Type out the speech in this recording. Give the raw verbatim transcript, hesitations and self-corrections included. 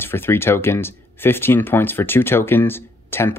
For three tokens, fifteen points for two tokens, ten